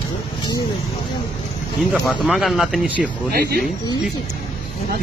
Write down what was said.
Iny Ravatomanga anatin'ny Chevrolet be iny.